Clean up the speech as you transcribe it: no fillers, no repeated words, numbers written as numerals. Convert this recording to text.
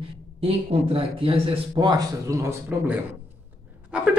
e encontrar aqui as respostas do nosso problema. A primeira